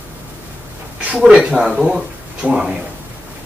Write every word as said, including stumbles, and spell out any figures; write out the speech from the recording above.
축을에 태어나도 종 안 해요.